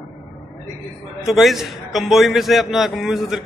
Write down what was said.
तो गाइज कंबोई में से अपना कंबोई से उतर।